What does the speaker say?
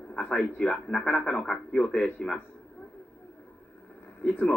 朝市はなかなかの活気を呈します。いつも。